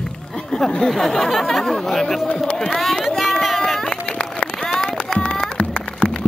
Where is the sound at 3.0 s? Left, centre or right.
Centre.